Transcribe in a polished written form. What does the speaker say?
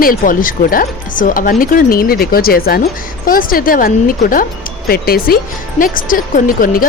Nail polish కూడా. So అవన్నీ కూడా నేనే డెకోర్ చేశాను. ఫస్ట్ అయితే అవన్నీ కూడా పెట్టేసి నెక్స్ట్ కొన్ని కొన్నిగా.